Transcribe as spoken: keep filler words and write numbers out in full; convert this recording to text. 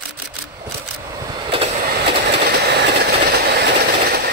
(no speech)